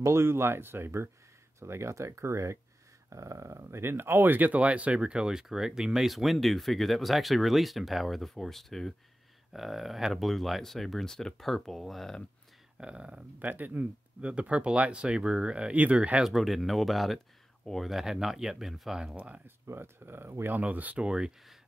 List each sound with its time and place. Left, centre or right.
0.0 s speech: right; by 12.2 s centre
12.7 s speech: centre
13.5 s speech: right
16.3 s speech: centre
19.1 s speech: right
19.6 s speech: right
20.5 s speech: right
21.0 s speech: centre